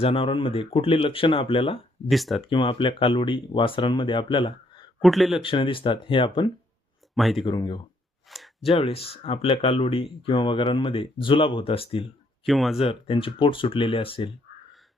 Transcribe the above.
जनावरांमध्ये कुठले लक्षणं आपल्याला दिसतात किंवा आपल्या कालवडी वासरांमध्ये आपल्याला कुठले लक्षणं दिसतात हे आपण माहिती करून घेऊ. ज्यावेळेस आपल्या कालवडी किंवा वगरांमध्ये जुलाब होत असतील किंवा जर त्यांचे पोट सुटलेले असेल.